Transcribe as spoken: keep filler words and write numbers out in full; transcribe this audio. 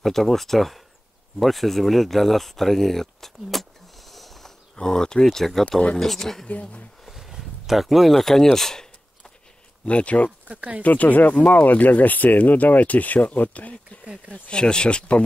Потому что больше земли для нас в стране нет. Нет. Вот, видите, готово место. Для добрых дел. Так, ну и наконец, значит, Какая тут уже мало для гостей. Ну, давайте еще вот. Ай, какая красавица. Сейчас, сейчас.